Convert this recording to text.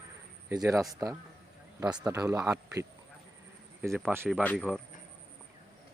এই যে রাস্তা, রাস্তাটা হলো 8 ফিট। এই যে পাশেই বাড়িঘর।